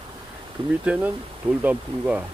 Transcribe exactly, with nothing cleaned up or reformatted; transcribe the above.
그 밑에는 돌단풍과.